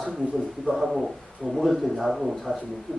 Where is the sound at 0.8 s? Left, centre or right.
Centre.